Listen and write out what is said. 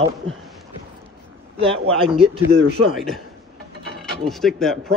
That way I can get to the other side. We'll stick that